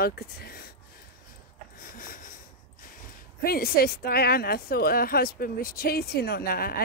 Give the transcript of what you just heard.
Princess Diana thought her husband was cheating on her.